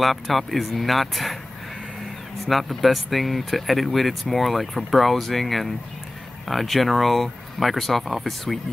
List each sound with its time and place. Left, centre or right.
0.0 s speech: centre
2.4 s speech: centre